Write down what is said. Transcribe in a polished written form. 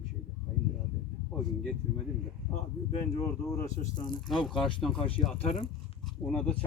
Şeyde, kayınbirader. O gün getirmedim de. Abi bence orada uğraş tane. Ne karşıdan karşıya atarım. Ona da.